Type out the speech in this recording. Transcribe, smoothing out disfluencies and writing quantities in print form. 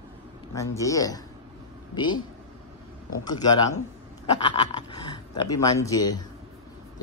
Manja ya? B. Muka garang. Tapi manja.